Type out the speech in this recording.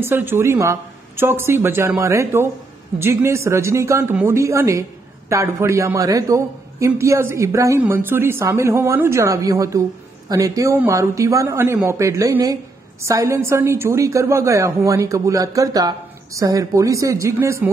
ચોરીમાં ચોકસી બજારમાં રહેતો જિગ્નેશ રજનીકાંત મોદી અને ટાડફળિયામાં રહેતો ઇમ્તિયાઝ ઇબ્રાહીમ મંસૂરી સામેલ હોવાનું જણાવ્યું હતું અને તેઓ મારુતિ વાન અને મોપેડ લઈને સાયલેન્સરની ચોરી કરવા ગયા હોવાની કબૂલાત કરતા શહેર પોલીસે જિગ્નેશ.